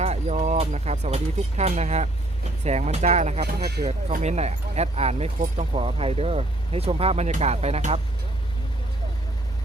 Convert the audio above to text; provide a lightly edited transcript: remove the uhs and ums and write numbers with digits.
ยอมนะครับ สวัสดีทุกท่านนะฮะแสงมันจ้านะครับ ถ้าเกิดคอมเมนต์ไหนแอดอ่านไม่ครบต้องขออภัยเด้อให้ชมภาพบรรยากาศไปนะครับ